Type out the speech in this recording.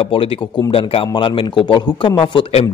Politik Hukum dan Keamanan Menko Polhukam Mahfud MD.